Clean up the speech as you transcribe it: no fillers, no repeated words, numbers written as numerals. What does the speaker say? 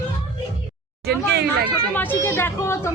জনকে হেভি লাগছে। মাসিকে দেখো।